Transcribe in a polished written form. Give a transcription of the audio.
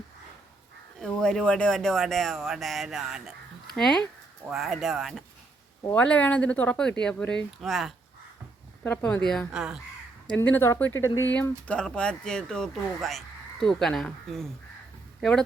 ഒരു വട വട വട വടയാണ്. ഏ? വടമാണ്. ഓല വേണം ഇതിന്. തുറപ്പ കിട്ടിയാ പോരെ? ആ. തുറപ്പ മതിയാ? ആ. എന്തിനു തുറപ്പ കിട്ടിയിട്ട് എന്ത് ചെയ്യും? തുറപ്പച്ച് തൂക്കാൻ. തൂക്കാനാ? ഉം. എവിടെ?